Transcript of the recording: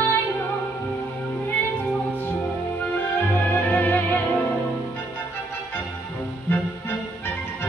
Little chair.